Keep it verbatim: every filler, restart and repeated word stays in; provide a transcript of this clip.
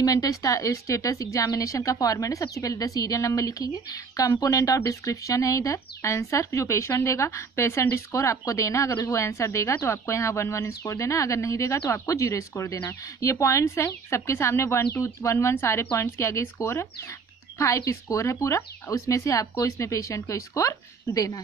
Mental status examination का format है। सबसे पहले इधर सीरियल नंबर लिखेंगे, component of description है, इधर आंसर जो पेशेंट देगा, पेशेंट स्कोर आपको देना, अगर वो आंसर देगा तो आपको यहाँ one one score देना, अगर नहीं देगा तो आपको जीरो स्कोर देना। ये पॉइंट्स हैं सबके सामने, one two one one सारे पॉइंट्स के आगे स्कोर है, फाइव स्कोर है पूरा, उसमें से आपको इसमें पेशेंट का स्कोर देना है।